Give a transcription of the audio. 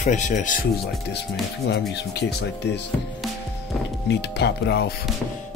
Fresh ass shoes like this, man. If you want to have you some kicks like this, you need to pop it off.